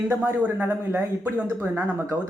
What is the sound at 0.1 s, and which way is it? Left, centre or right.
Speech, right.